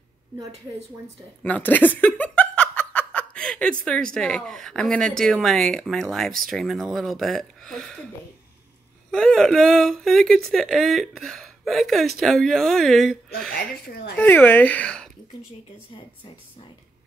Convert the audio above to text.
No, today's Wednesday. No, today's... It's Thursday. No, I'm going to do my live stream in a little bit. What's the date? I don't know. I think it's the 8th. I gotta stop yawning. Look, I just realized. Anyway. You can shake his head side to side.